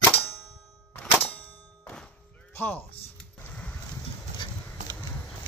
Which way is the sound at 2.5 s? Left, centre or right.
Left.